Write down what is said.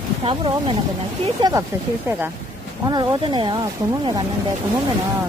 잡으러 오면은 그냥 쉴 새가 없어, 쉴 새가. 오늘 오전에요, 금음에 갔는데 금음에는.